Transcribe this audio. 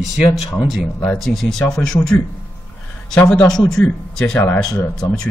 些场景来进行消费数据？消费到数据，接下来是怎么去？